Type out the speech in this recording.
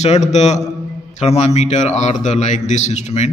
Insert the thermometer or the like this instrument.